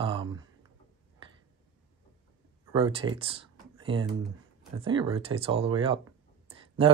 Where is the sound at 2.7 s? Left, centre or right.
Centre.